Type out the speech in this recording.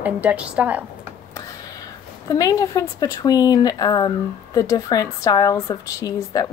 and Dutch style? The main difference between the different styles of cheese that